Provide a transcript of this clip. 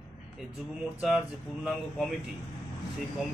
এই যুব মোর্চার যে পূর্ণাঙ্গ কমিটি, সেই।